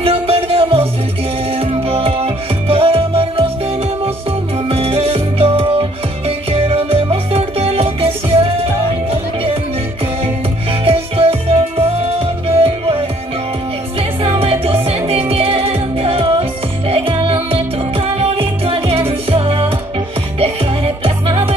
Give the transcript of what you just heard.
No perdamos el tiempo, para amarnos tenemos un momento. Hoy quiero demostrarte lo que siento, entiende que esto es amor del bueno. Exprésame tus sentimientos, regálame tu calor y tu aliento. Dejaré plasmado.